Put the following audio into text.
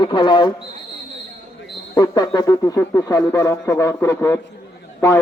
খেলায় অত্যন্ত দুটি শক্তিশালী দল অংশগ্রহণ করেছে।